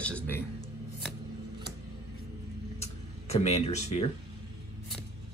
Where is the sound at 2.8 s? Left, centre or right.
Centre.